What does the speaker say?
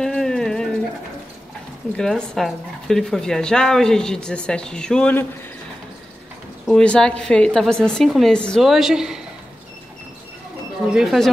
Engraçado. O Felipe foi viajar, hoje é dia 17 de julho. O Isaac tá fazendo 5 meses hoje. Ele veio fazer